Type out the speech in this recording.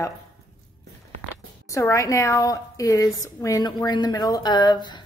So right now is when we're in the middle of